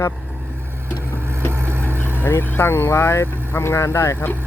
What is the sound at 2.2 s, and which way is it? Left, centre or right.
Speech, left.